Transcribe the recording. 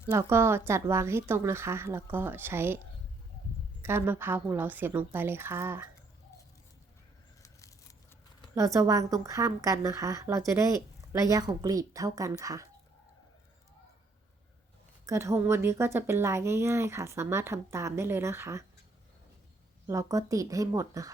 เราก็จัดวางให้ตรงนะคะ แล้วก็ใช้ ก้านมะพร้าวของเราเสียบลงไปเลยค่ะ เราจะวางตรงข้ามกันนะคะ เราจะได้ระยะของกลีบเท่ากันค่ะ กระทงวันนี้ก็จะเป็นลายง่าย ๆ ค่ะ สามารถทำตามได้เลยนะคะ เราก็ติดให้หมดนะคะ